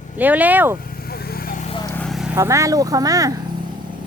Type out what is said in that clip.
เร็วๆ เข้ามาลูกเข้ามา